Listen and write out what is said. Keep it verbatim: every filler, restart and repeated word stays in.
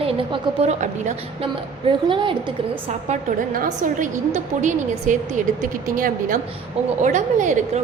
என்ன பார்க்க போகிறோம் அப்படின்னா, நம்ம ரெகுலராக எடுத்துக்கிற சாப்பாட்டோட நான் சொல்கிற இந்த பொடியை நீங்கள் சேர்த்து எடுத்துக்கிட்டீங்க அப்படின்னா உங்கள் உடம்புல இருக்கிற.